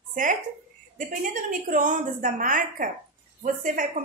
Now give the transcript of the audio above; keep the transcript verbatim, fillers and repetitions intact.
certo? Dependendo do micro-ondas da marca, você vai